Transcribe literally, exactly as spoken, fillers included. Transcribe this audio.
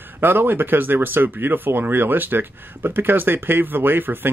Not only because they were so beautiful and realistic, but because they paved the way for things.